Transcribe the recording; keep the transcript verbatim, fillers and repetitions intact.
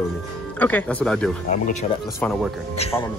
Me. Okay. That's what I do. I'm gonna try that. Let's find a worker. Follow me.